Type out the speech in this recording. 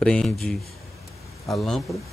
Prende a lâmpada.